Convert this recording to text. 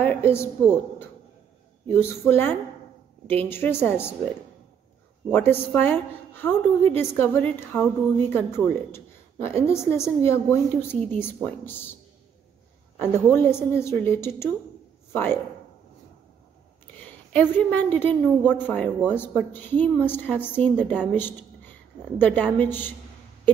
Fire is both useful and dangerous as well. What is fire? How do we discover it? How do we control it? Now in this lesson we are going to see these points. And the whole lesson is related to fire. Every man didn't know what fire was, but he must have seen the damage.